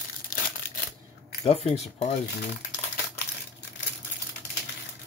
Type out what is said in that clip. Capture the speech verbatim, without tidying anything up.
Definitely surprised me.